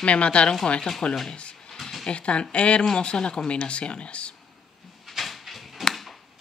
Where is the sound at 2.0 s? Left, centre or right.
Left.